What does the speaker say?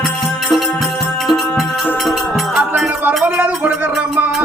అట్లయినా పర్వాలేదు కొడుకర్రమ్మా.